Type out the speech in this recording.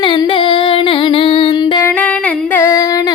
Nandan Nandan Nandan.